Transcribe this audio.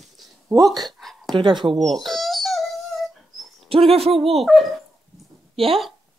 Walk? Do you want to go for a walk? Do you want to go for a walk? Yeah?